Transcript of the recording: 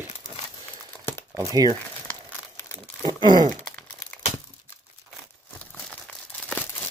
I'm here.